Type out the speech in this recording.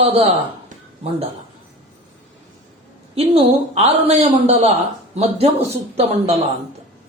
ಮಂಡಲ. ಇನ್ನು ಆರನೆಯ ಮಂಡಲ ಮಧ್ಯಮ ಸೂಕ್ತ ಮಂಡಲ ಅಂತ.